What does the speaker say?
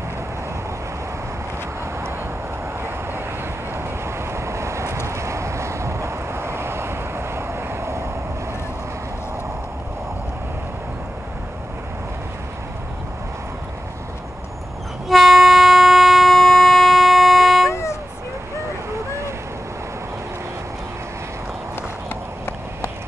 Here it comes, here it comes, hold on.